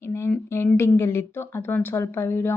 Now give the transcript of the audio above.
ಇನ್ನೇನು ಎಂಡಿಂಗಲ್ಲಿತ್ತು, ಅದೊಂದು ಸ್ವಲ್ಪ ವೀಡಿಯೋ.